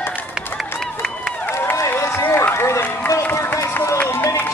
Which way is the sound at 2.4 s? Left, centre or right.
Left.